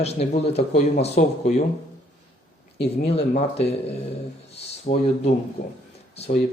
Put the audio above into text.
Не були такою масовкою і вміли мати свою думку, свої.